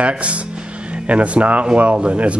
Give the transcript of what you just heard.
Hex, and it's not welded. It's